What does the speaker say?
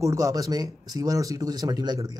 Code को आपस में C1 और C2 को जैसे मल्टीप्लाई कर दिया।